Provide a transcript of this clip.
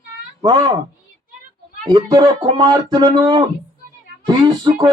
ఇద్దరు కుమార్తెలను తీసుకొని.